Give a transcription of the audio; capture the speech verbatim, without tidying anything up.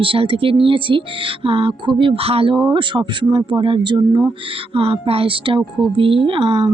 বিশাল থেকে নিয়েছি। খুবই ভালো সবসময় পরার জন্য, প্রাইসটাও খুবই।